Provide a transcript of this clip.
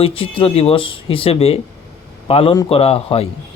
বৈচিত্র্য দিবস হিসেবে পালন করা হয়।